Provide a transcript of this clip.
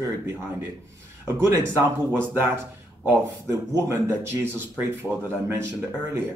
Spirit behind it. A good example was that of the woman that Jesus prayed for that I mentioned earlier.